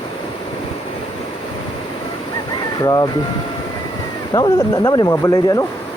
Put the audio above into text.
Grabe. Naman yung mga balay di ano?